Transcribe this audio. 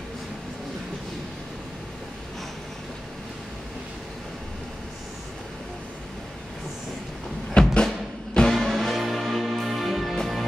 (no speech)